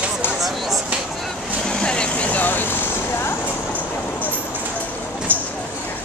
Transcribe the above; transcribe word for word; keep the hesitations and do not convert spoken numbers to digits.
Telepie dojść.